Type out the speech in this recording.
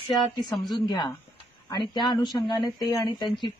ती समजून घ्या आणि त्या अनुषंगाने ते आणि त्यांची.